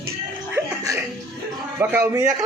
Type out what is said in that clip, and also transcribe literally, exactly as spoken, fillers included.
Baka umiyak.